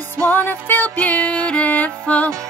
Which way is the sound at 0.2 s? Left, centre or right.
Left.